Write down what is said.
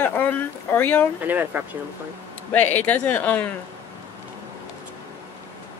Oreo. I never had a Frappuccino before. But it doesn't.